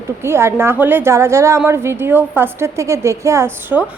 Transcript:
টুকি। আর না হলে যারা যারা আমার ভিডিও ফার্স্টের থেকে দেখে আসছো,